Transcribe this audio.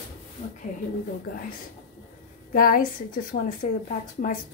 Okay, here we go, guys. Guys, I just want to say the back my.